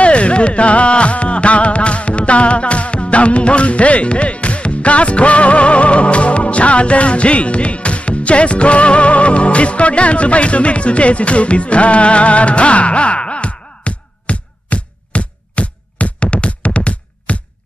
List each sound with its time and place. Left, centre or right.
0.0 s music: left